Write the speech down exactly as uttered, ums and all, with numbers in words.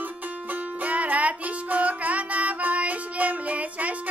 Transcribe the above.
Яратишко канавайш лемле.